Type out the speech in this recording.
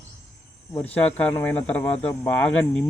వర్షాకాలం అయిన తర్వాత బాగా.